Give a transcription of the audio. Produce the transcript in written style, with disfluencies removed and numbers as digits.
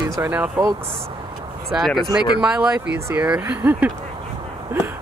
Right now, folks. Zach is making my life easier.